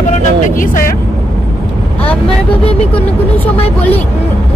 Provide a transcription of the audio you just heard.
বলো নামটা কি স্যার? আমার ভাবে আমি কোনো কোনো সময় বলি।